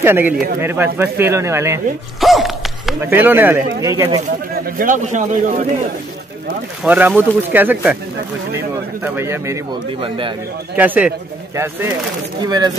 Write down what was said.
कहने के लिए? मेरे पास बस फेल होने वाले हैं। फेल होने वाले हैं, यही कह सकते। और रामू तो कुछ कह सकता है? मैं कुछ नहीं बोल सकता भैया, मेरी बोलती बंद है आगे। कैसे? कैसे? इसकी वजह से।